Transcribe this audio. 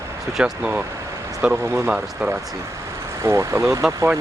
Сучасного старого млина реставрації. От. Але одна пані.